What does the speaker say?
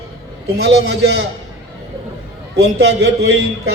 तुम्हाला माझ्या कोणता गट होईल का?